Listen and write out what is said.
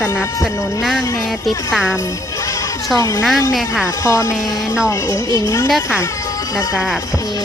สนับสนุนนางแน่ติดตาม ช่องนางแน่ค่ะพ่อแม่น้องอุ๋งอิ๋งเด้อค่ะ แล้วก็เพ